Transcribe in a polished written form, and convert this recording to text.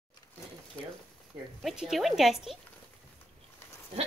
Caleb, here. What you doing, Dusty?